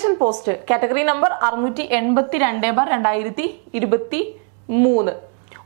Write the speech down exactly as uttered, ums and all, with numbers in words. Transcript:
Post category number അറുന്നൂറ്റി എൺപത്തി രണ്ട് ബാർ രണ്ടായിരത്തി ഇരുപത്തി മൂന്ന്.